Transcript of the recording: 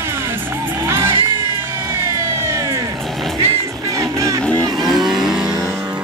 Aí! Espetacular!